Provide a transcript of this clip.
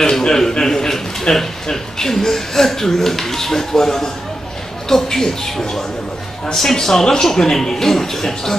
Oluyor biliyorsunuz. Evet. Şimdi her türlü hizmet var ama topçu yetişmiyor var. Yani semt sahaları çok önemli değil mi? Tabii. Semt sahaları.